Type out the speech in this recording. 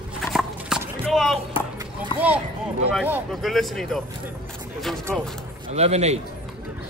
Let me go out. All right, good listening though. It was close. 11-8.